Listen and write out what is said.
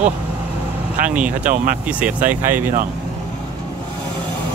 ทางนี้เขาเจ้ามักพิเศษใส่ไข่พี่น้อง